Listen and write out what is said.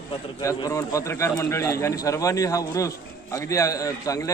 त्याचप्रमाणे पत्रकार मंडळी यांनी सर्वांनी हा उरूस अगदी चांगल्या.